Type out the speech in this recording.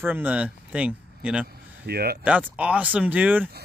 From the thing, you know? Yeah. That's awesome, dude.